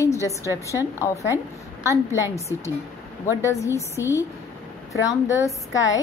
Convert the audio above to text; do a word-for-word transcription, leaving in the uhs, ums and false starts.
Description of an unplanned city. What does he see from the sky?